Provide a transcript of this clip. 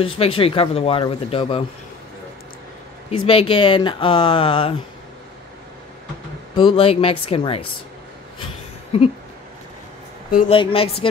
Just make sure you cover the water with adobo. Yeah. He's making bootleg Mexican rice. Bootleg Mexican